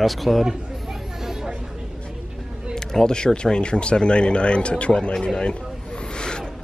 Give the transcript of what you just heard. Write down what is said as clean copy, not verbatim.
Mouse Club. All the shirts range from $7.99 to $12.99.